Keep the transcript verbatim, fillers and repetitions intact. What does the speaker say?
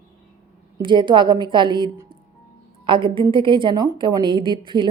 যেহেতু আগামীকাল ঈদ, আগের দিন থেকেই যেন কেমন ঈদ ঈদ ফিল।